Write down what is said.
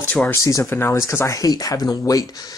To our season finales, because I hate having to wait.